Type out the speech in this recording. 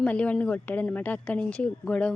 మళ్ళీ వాడిని కొట్టాడు అనమాట. అక్కడి నుంచి గొడవ.